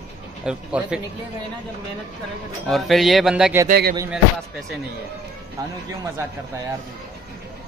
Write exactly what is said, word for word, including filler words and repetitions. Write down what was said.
और फिर निकलेगा ना जब मेहनत करेगा। और फिर ये बंदा कहते हैं कि भाई मेरे पास पैसे नहीं है। खानू क्यों मजाक करता है यार तू?